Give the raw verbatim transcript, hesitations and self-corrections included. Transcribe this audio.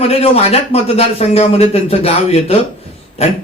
जो माझ्याच मतदारसंघामध्ये त्यांचं गाव येतं आणि.